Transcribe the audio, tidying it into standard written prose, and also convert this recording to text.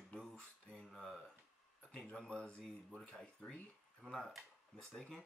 Introduced in I think Dragon Ball Z Budokai 3, if I'm not mistaken.